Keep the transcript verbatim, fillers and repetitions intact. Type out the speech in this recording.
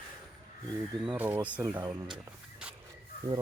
ഇതിന്മേൽ rose ഉണ്ടാവുന്നത് കേട്ടോ. ഈ.